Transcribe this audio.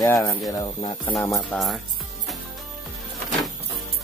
Ya, nanti kalau kena mata.